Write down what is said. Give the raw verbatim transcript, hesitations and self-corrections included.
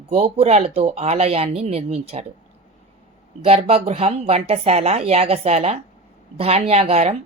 గోపురాలతో ఆలయాన్ని నిర్మించాడు. గర్భగృహం, వంటశాల, యాగశాల, ధాన్యాగారం.